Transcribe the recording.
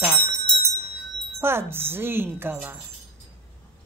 Так. Подзынькала.